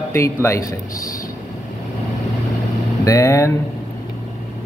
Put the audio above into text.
Update license. Then,